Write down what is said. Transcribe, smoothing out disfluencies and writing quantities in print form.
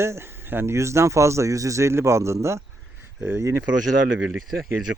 Yani 100'den fazla, 100-150 bandında yeni projelerle birlikte gelecek.